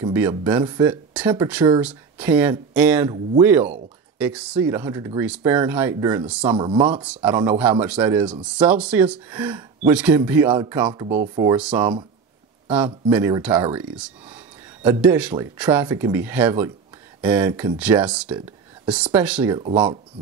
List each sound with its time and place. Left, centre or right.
0.0 s speech: centre
6.5 s speech: centre
6.9 s speech: centre